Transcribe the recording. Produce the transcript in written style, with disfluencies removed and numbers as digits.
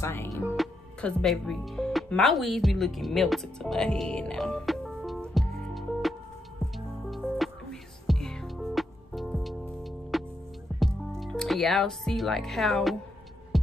Same. Cause baby, my wigs be looking melted to my head now. Let me see. Y'all see like how